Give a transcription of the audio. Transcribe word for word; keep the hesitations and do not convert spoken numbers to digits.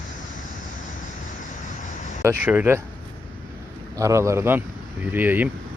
Şöyle aralardan yürüyeyim.